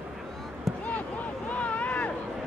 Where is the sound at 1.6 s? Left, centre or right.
Left.